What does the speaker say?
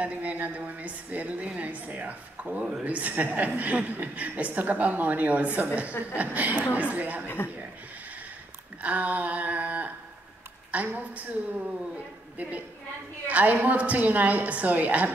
Event at the Women's Building? I say, of course. Let's talk about money also. Let's have it here. I moved to United, sorry, I have